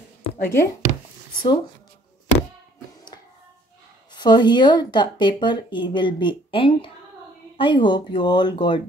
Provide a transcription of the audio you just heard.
Okay, so for here the paper will be end. I hope you all got.